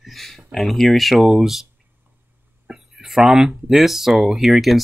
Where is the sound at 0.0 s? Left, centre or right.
Centre.